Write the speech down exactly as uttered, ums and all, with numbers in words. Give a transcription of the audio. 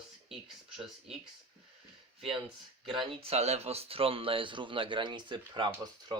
X przez x, więc granica lewostronna jest równa granicy prawostronnej.